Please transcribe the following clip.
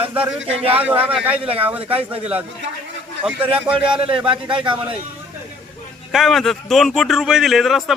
खासदार विखेंनी अजून आम्हाला काय दिलं गावामध्ये? काहीच नाही दिलं अजून. फक्त रेकॉर्ड आलेले आहे, बाकी काही कामं नाही. काय म्हणतात, 2 कोटी रुपये दिले तर रस्ता.